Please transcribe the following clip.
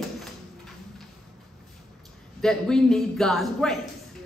That we need God's grace.